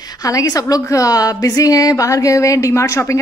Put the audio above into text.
हालांकि सब लोग बिजी हैं, बाहर गए हुए हैं, डीमार्ट शॉपिंग।